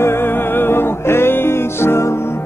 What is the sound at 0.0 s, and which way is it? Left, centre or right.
Music, left.